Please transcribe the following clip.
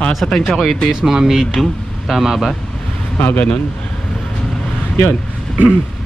Sa tansya ko ito is mga medium. Tama ba? Mga ganun. Yun.